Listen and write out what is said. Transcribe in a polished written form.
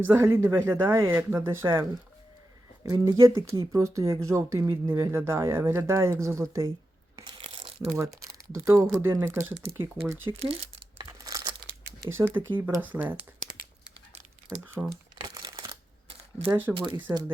Взагалі не виглядає як на дешевий. Він не є такий просто, як жовтий мідний виглядає, а виглядає як золотий. От. До того годинника ще такі кульчики. І ще такий браслет. Так що дешево і сердито.